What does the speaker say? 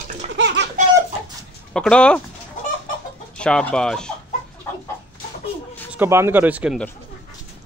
पकड़ो, शाबाश। इसको बंद करो इसके अंदर।